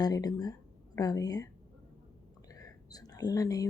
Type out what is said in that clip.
கிளறிடுங்க ரவையை. ஸோ நல்லா நெய்.